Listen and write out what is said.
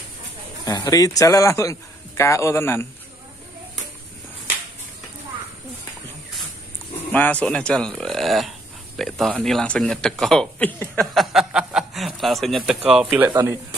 Nah, Rijal langsung KO tenan. Masuk nih Jal. Lek Tony langsung nyedek kopi. Langsung nyedek kopi Lek Tony.